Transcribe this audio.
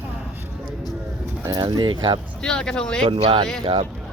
แล้วนี่ครับ ที่ลอยกระทงเล็ก ต้นว่านครับ